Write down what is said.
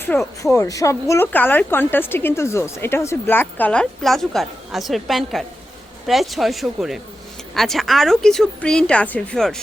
4, সবগুলো কালার কন্ট্রাস্টে কিন্তু জোস। এটা হচ্ছে black colour, palazzo কাট, আর সরি প্যান্ট কাট, প্রায় 600 করে। আচ্ছা, আরও কিছু প্রিন্ট আছে ভিউয়ার্স।